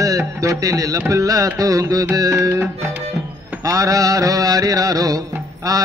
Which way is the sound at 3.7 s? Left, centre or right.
Right.